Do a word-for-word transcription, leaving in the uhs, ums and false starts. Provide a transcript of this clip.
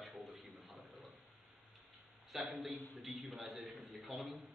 Threshold of human habitability. Secondly, the dehumanization of the economy.